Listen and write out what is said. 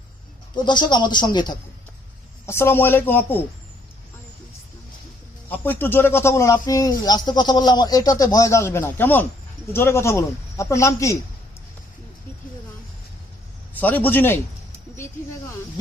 তো দর্শক, আমাদের সঙ্গেই থাকুন। আসসালামু আলাইকুম আপু। আপু, একটু জোরে কথা বলুন, আপনি আস্তে কথা বললে আমার এটাতে ভয় আসবে না, কেমন? একটু জোরে কথা বলুন। আপনার নাম কি? বিথি বেগম। সরি, বুঝি নাই। বিথি বেগম।